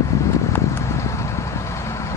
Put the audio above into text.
(no speech)